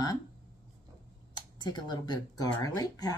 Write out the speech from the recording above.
Take a little bit of garlic.